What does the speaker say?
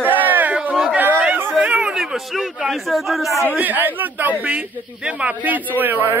He don't even shoot that. He said do the sweep. Hey, look though, P. This my P12 right